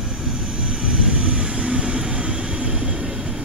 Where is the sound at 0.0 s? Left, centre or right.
Centre.